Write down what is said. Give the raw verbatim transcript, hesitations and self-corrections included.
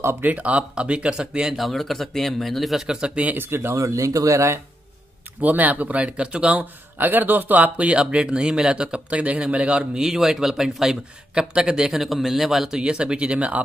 Update आप अभी कर सकते हैं, डाउनलोड कर सकते हैं, मैनुअली फ्लैश कर सकते हैं। इसके डाउनलोड लिंक वगैरह है वो मैं आपको प्रोवाइड कर चुका हूं। अगर दोस्तों आपको ये अपडेट नहीं मिला तो कब तक देखने को मिलेगा और M I U I twelve point five कब तक देखने को मिलने वाला, तो ये सभी चीज़ें मैं आप।